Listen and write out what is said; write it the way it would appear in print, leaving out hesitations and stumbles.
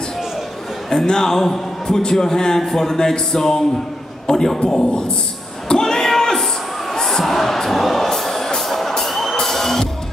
And now, put your hand for the next song on your balls. Cornelius Santos.